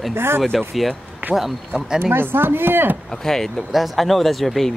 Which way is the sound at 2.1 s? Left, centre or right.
Right.